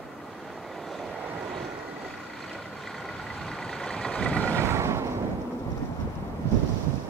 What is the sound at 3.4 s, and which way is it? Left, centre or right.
Vehicle, centre.